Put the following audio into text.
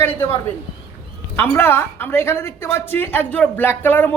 নিতে পারবেন। আমরা আমরা এখানে দেখতে পাচ্ছি একজোড়া ব্ল্যাক কালারের।